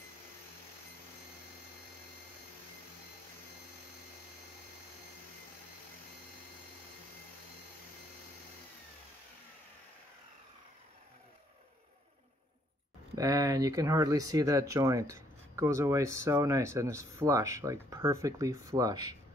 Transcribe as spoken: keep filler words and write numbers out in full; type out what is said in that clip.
Man, you can hardly see that joint. It goes away so nice and it's flush, like perfectly flush.